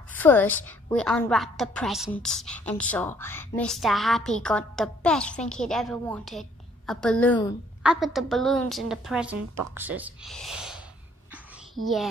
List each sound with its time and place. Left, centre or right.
0.1 s a woman's voice: centre
11.8 s a child's voice: right